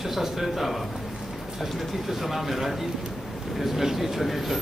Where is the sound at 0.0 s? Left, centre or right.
Centre.